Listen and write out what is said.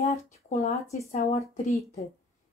Articulații sau artrită.